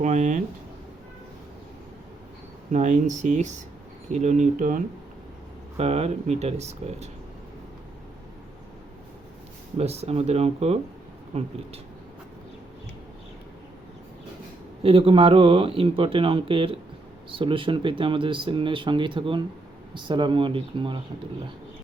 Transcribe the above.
0.96 kilonewton per meter square. ব্যাস, আমাদের অঙ্ক কমপ্লিট। এরকম আরও ইম্পর্টেন্ট অঙ্কের সলিউশন পেতে আমাদের চ্যানেলের সঙ্গেই থাকুন। আসসালামু আলাইকুম রহমতুল্লাহ।